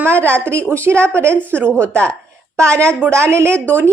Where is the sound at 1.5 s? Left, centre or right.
Left.